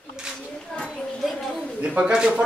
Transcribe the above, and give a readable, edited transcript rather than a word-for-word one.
Din păcate,